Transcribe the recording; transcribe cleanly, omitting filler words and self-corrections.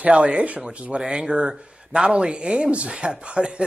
Retaliation, which is what anger not only aims at, but